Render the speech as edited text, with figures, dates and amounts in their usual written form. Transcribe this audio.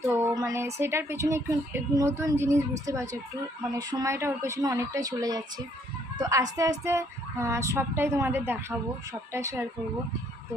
তো মানে সেটার পেছনে একটু একটু নতুন জিনিস বুঝতে পারছো, একটু মানে সময়টা ওর পেছনে অনেকটাই চলে যাচ্ছে। তো আস্তে আস্তে সবটাই তোমাদের দেখাবো, সবটাই শেয়ার করব। তো।